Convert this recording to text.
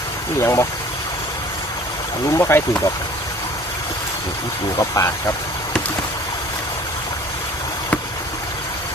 นี่ยังบ่ อารมณ์บ่ใครถือดอก นี่ปูกับปลาครับ